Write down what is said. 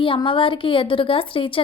ఈ అమ్మవారికి ఎదురుగా శ్రీచక్రం.